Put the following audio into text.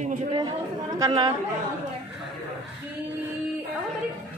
Maksudnya karena Di apa tadi?